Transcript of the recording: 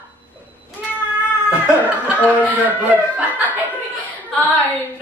Oh, you got punched. I'm